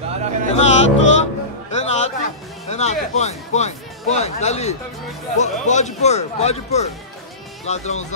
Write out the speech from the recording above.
Renato, Renato, Renato, põe, põe, põe, dali. Pode pôr, pode pôr. Ladrãozão.